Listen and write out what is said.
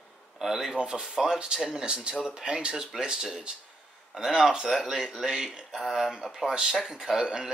Leave on for 5 to 10 minutes until the paint has blistered. And then after that, apply a second coat and